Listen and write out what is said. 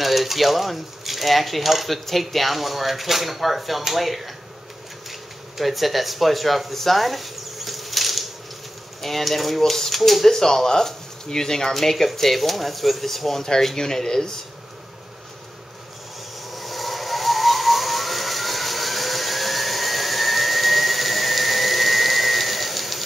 That it's yellow, and it actually helps with takedown when we're taking apart film later. Go ahead and set that splicer off to the side. And then we will spool this all up using our makeup table. That's what this whole entire unit is.